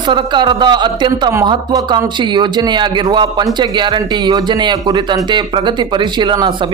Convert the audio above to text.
ಸರ್ಕಾರದ ಅತ್ಯಂತ ಮಹತ್ವಾಕಾಂಕ್ಷಿ ಯೋಜನೆಯಾಗಿರುವ ಪಂಚ ಗ್ಯಾರಂಟಿ ಯೋಜನೆಯ ಕುರಿತಂತೆ ಪ್ರಗತಿ ಪರಿಶೀಲನಾ ಸಭೆ.